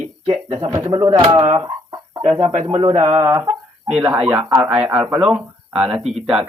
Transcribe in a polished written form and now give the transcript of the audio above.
Cek, dah sampai Temerloh dah. Dah sampai Temerloh dah. Inilah ayam RIR Palong. Nanti kita